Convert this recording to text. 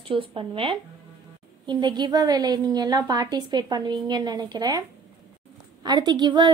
Choose பண்ணுவேன். இந்த give அவேல நீங்கள் எல்லாம் பார்ட்டிசிபேட் பண்ணுவீங்கன்னு நினைக்கிறேன். அடுத்து கிவ்.